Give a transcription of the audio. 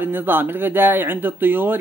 النظام الغذائي عند الطيور.